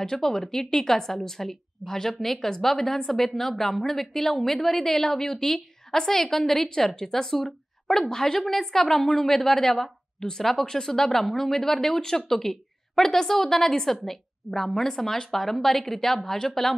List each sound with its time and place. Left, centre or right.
0.2 s a woman's voice: centre